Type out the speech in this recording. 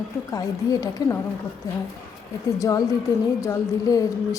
একটু কাই দিয়ে এটাকে নরম করতে হয়। এতে জল দিতে নেই, জল দিলে এর।